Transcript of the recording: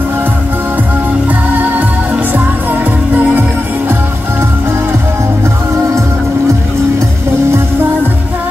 But not for the.